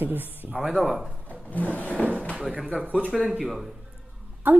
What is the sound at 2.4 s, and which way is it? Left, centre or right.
Speech, centre.